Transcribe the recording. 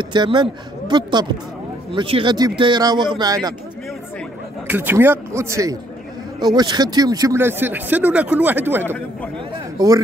الثمن بالضبط، ماشي غادي يبدا يراوغ معنا. 390. واش خدتيهم جملة سي الحسن ولا كل واحد وحده؟